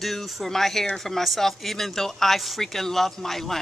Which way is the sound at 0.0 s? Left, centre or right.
Centre.